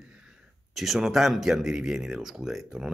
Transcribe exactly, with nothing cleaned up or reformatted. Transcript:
Ci sono tanti andirivieni dello scudetto, non